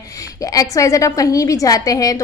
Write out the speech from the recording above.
या XYZ आप कहीं भी जाते हैं तो।